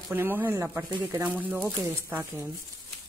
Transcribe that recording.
Ponemos en la parte que queramos luego que destaquen.